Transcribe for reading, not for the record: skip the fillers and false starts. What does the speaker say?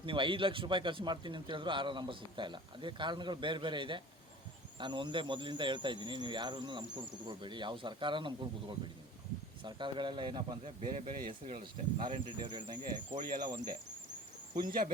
ನೀವು 5 ಲಕ್ಷ ರೂಪಾಯಿ ಖರ್ಚು ಮಾಡ್ತೀನಿ ಅಂತ ಹೇಳಿದ್ರು RR number ಸಿಗ್ತಾ ಇಲ್ಲ. ಅದೇ ಕಾರಣಗಳು ಬೇರೆ ಬೇರೆ ಇದೆ. ನಾನು ಒಂದೇ ಮೊದಲಿಂದ ಹೇಳ್ತಾ ಇದ್ದೀನಿ, ನೀವು ಯಾರನ್ನು ನಂಬ್ಕೊಂಡು ಕೂತ್ಕೊಳ್ಬೇಡಿ, ಯಾವ ಸರ್ಕಾರ ನಂಬ್ಕೊಂಡು ಕೂತ್ಕೊಳ್ಬೇಡಿ. ನೀವು ಸರ್ಕಾರಗಳೆಲ್ಲ ಏನಪ್ಪ ಅಂದರೆ ಬೇರೆ ಬೇರೆ ಹೆಸರುಗಳಷ್ಟೇ. ನಾರಾಯಣ ರೆಡ್ಡಿ ಅವರು ಹೇಳ್ದಂಗೆ ಕೋಳಿ ಎಲ್ಲ ಒಂದೇ, ಹುಂಜ.